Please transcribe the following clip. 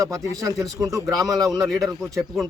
ప్రతి విషయాన్ని తెలుసుకుంటూ గ్రామాల్లో ఉన్న లీడర్లకు చెప్పుకుంటూ.